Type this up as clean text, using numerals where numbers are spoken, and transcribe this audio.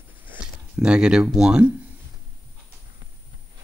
Negative 1.